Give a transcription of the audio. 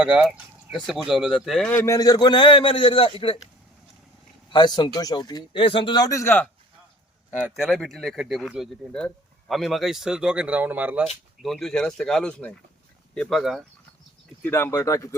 बघा कसं बुजावलं जाते. मॅनेजर कोण आहे? मॅनेजर इकडे. हाय संतोष आवटी. ए संतोष आवटीच का? हा, त्याला भेटलेले खड्डे बुजवायचे टेंडर. आम्ही मग सहज दोघांनी राऊंड मारला. 2 दिवस या रस्ते आलोच नाही. हे बघा किती डांबर टाकीतो.